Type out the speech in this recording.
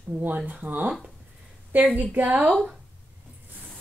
One hump. There you go.